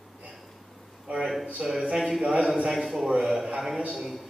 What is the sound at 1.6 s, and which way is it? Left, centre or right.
Speech, centre.